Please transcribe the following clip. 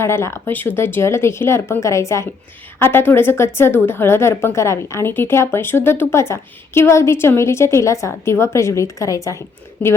झाडाला आपण शुद्ध जल देखील अर्पण करायचं आहे. आता थोडंसं कच्चं दूध, हळद अर्पण करावी आणि तिथे आपण शुद्ध तुपाचा किंवा अगदी चमेलीच्या तेलाचा दिवा प्रज्वलित करायचा आहे. दिवा.